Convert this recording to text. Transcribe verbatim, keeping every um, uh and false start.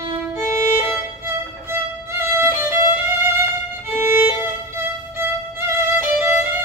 (no speech)